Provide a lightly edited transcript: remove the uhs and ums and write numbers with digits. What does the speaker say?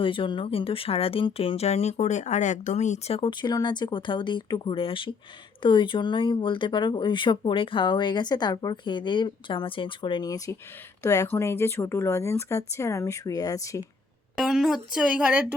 ওই জন্য কিন্তু সারাদিন ট্রেন জার্নি করে আর একদমই ইচ্ছা করছিল না যে কোথাও দিয়ে একটু ঘুরে আসি। তো ওই জন্যই বলতে পারো ওইসব পরে খাওয়া হয়ে গেছে, তারপর খেয়ে দিয়ে জামা চেঞ্জ করে নিয়েছি। তো এখন এই যে ছোটু লজেন্স খাচ্ছে আর আমি শুয়ে আছি। হচ্ছে ওই ঘরে।